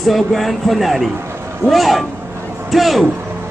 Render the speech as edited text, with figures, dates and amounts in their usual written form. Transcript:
Our grand finale. 1, 2.